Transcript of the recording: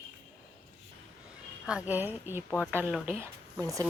ಹಾಗೆ ಈ ಪಾಟಲ್ಲಿ ನೋಡಿ ಮೆಣಸಿನ.